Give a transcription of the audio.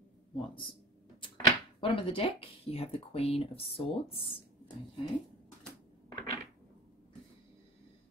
Wands. Bottom of the deck, you have the Queen of Swords. Okay.